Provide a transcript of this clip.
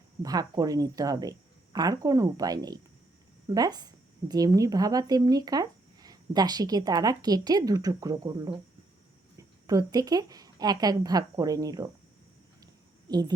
ভাগ করে নিতে হবে, আর কোনো উপায় নেই। ব্যাস, যেমনি ভাবা তেমনি কাজ। দাসীকে তারা কেটে দুটুকরো করলো, প্রত্যেকে এক এক ভাগ করে নিল। এদিকে।